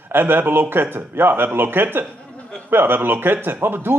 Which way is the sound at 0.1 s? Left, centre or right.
Right.